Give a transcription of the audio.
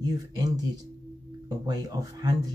You've ended a way of handling.